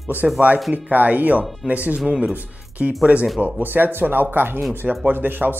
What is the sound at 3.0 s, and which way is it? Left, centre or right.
Speech, right.